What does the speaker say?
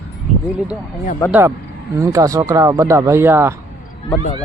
જોઈ લીધો, અહીંયા બધા નિકા છોકરા, બધા ભૈયા, બધા.